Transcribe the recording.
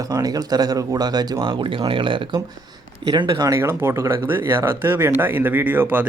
காணிகள் தரகர் கூடாக வச்சு வாங்கக்கூடிய காணிகளாக இருக்கும். இரண்டு காணிகளும் போட்டு கிடக்குது. யாராவது தேவையண்டா இந்த வீடியோவை பார்த்து.